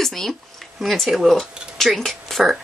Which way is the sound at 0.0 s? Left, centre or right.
Centre.